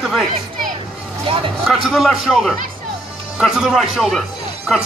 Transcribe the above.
Activate. Cut to the left shoulder. Cut to the right shoulder. Cut.